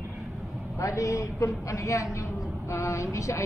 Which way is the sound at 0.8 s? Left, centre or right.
Left.